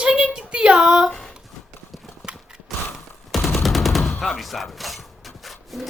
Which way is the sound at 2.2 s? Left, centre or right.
Centre.